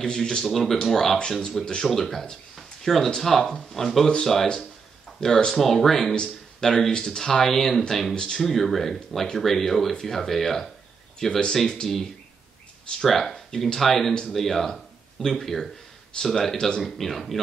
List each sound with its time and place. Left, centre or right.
0.0 s speech: centre
0.5 s speech: centre
2.5 s a sound: centre
3.1 s speech: centre
5.6 s speech: centre
8.1 s speech: centre
8.4 s speech: centre
16.8 s speech: centre